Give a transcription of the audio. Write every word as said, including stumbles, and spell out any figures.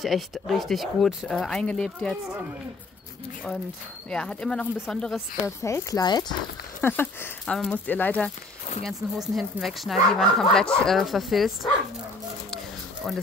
Echt richtig gut äh, eingelebt jetzt. Und ja, hat immer noch ein besonderes äh, Fellkleid. Aber man musste ihr leider die ganzen Hosen hinten wegschneiden. Die waren komplett äh, verfilzt. Und es